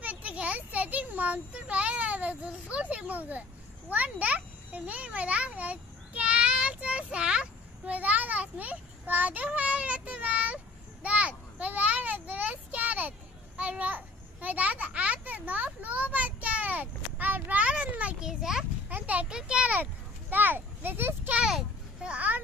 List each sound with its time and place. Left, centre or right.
0.0 s a child's voice: right
18.3 s a child's voice: centre
18.9 s a child's voice: right
20.2 s speech: right
21.4 s a child's voice: centre
22.0 s a child's voice: right